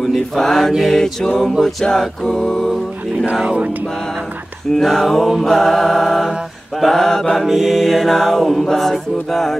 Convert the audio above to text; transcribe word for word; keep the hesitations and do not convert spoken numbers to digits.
Unifanye chombo chako, ninaomba, naomba Baba, mie naomba, sikudhani.